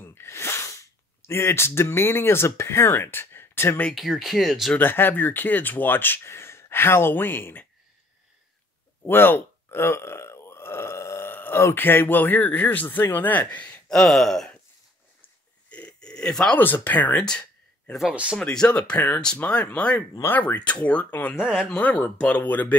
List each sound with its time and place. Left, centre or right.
0.0 s sneeze: left
1.2 s speech: left
3.9 s speech: centre
4.7 s speech: left
9.0 s speech: left
13.8 s speech: centre
15.2 s a sound: centre
16.5 s speech: left
17.2 s speech: centre
18.1 s speech: centre
18.4 s speech: centre
21.4 s speech: centre
21.6 s speech: left